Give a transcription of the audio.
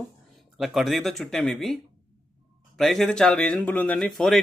అలా కట్టుదిగతో చుట్టాము ఇవి. ప్రైస్ అయితే చాలా రీజనబుల్ ఉందండి. 4.